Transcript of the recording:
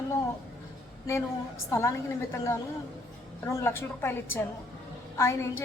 నేను స్థలానికి నిమిత్తంగాను 2 లక్షల రూపాయలు ఇచ్చాను. ఆయన ఏం